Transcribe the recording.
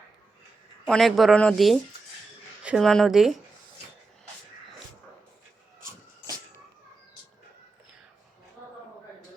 অনেক বড় নদী, সুরমা নদী।